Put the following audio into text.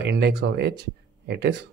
Index of h, it is